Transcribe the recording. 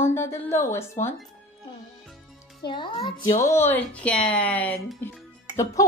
Under the lowest one. George. George can. The